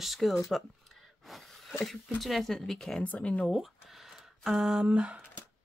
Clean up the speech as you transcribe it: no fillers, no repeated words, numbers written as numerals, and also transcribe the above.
Schools, but if you've been doing anything at the weekends, let me know.